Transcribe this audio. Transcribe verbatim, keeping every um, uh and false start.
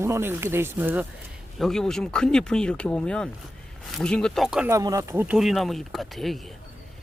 문헌에 그렇게 돼 있으면서 여기 보시면 큰 잎은 이렇게 보면 무슨 그 떡갈나무나 도토리나무 잎 같아요, 이게.